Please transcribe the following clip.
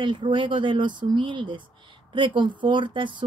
El ruego de los humildes, reconforta su